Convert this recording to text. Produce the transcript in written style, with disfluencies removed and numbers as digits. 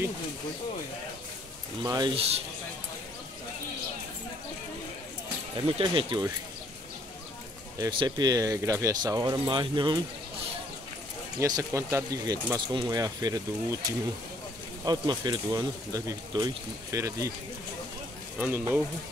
Mas é muita gente hoje. Eu sempre gravei essa hora, mas não em essa quantidade de gente. Mas como é a feira do último, a última feira do ano, 2022, feira de Ano Novo.